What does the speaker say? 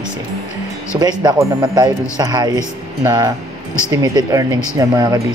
So guys, dako naman tayo dun sa highest na estimated earnings niya mga ka-BC.